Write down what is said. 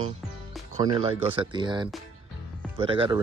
Corner light goes at the end, but I gotta